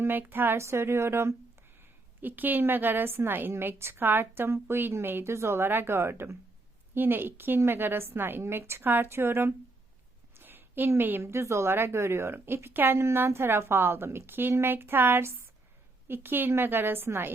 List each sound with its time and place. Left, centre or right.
0.0 s a woman's voice: right
0.6 s a woman's voice: right
1.8 s a woman's voice: right
6.9 s a woman's voice: right
8.8 s a woman's voice: right
9.0 s a woman's voice: right
10.3 s a sound: right
11.2 s a woman's voice: right